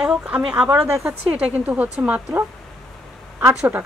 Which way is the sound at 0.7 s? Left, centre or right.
Right.